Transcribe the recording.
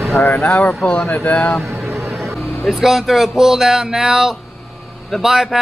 All right, now we're pulling it down. It's going through a pull down now. The bypass.